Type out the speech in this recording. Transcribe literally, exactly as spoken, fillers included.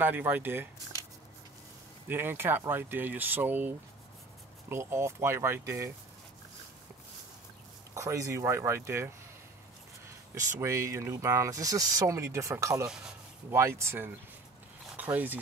ninety right there. Your end cap right there. Your sole, little off-white right there. Crazy white right there. Your suede, your New Balance. There's just so many different color whites and crazy.